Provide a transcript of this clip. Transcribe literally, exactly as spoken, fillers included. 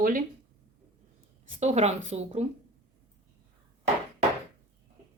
Солі, сто грам цукру.